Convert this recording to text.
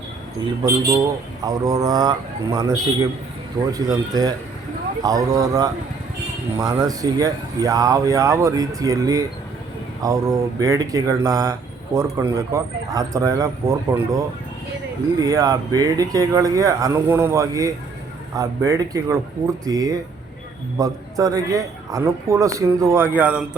ಇಲ್ಲಿ ಬಂದು ಅವರವರ ಮನಸ್ಸಿಗೆ ತೋಚಿದಂತೆ, ಅವರವರ ಮನಸ್ಸಿಗೆ ಯಾವ ಯಾವ ರೀತಿಯಲ್ಲಿ ಅವರು ಬೇಡಿಕೆಗಳನ್ನ ಕೋರ್ಕೊಳ್ಬೇಕೋ ಆ ಥರ ಎಲ್ಲ ಕೋರಿಕೊಂಡು, ಇಲ್ಲಿ ಆ ಬೇಡಿಕೆಗಳಿಗೆ ಅನುಗುಣವಾಗಿ ಆ ಬೇಡಿಕೆಗಳು ಪೂರ್ತಿ ಭಕ್ತರಿಗೆ ಅನುಕೂಲ ಸಿಂಧುವಾಗಿ ಆದಂಥ.